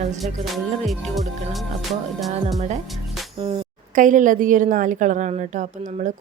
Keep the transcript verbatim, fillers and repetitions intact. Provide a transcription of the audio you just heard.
ബ്രാൻഡ്സിലൊക്കെ നല്ല റേറ്റ് കൊടുക്കണം. അപ്പോൾ ഇതാ നമ്മുടെ കയ്യിലുള്ളത് ഈ ഒരു നാല് കളറാണ് കേട്ടോ. അപ്പം നമ്മൾ.